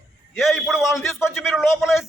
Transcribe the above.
ఇప్పుడు వాళ్ళని తీసుకొచ్చి మీరు లోపలేసి.